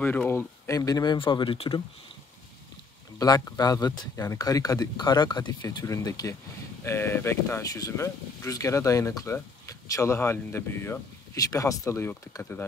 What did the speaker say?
Benim en favori türüm Black Velvet, yani kara kadife türündeki Bektaş üzümü. Rüzgara dayanıklı, çalı halinde büyüyor. Hiçbir hastalığı yok dikkat ederseniz.